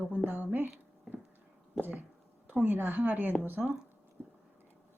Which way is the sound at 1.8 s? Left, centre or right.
Right.